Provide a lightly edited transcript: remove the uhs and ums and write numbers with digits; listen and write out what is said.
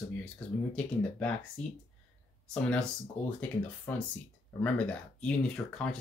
Of yours, because when you're taking the back seat, someone else is always taking the front seat. Remember that. Even if you're conscious.